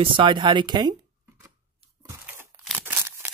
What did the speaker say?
Beside Harry Kane.